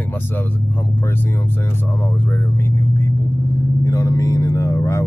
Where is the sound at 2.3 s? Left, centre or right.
Centre.